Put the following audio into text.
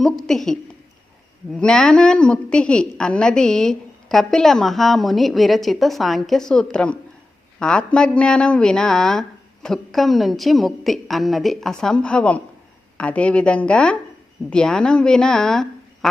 ముక్తి. జ్ఞానాన్ముక్తి అన్నది కపిల మహాముని విరచిత సాంఖ్య సూత్రం. ఆత్మజ్ఞానం వినా దుఃఖం నుంచి ముక్తి అన్నది అసంభవం. అదేవిధంగా ధ్యానం వినా.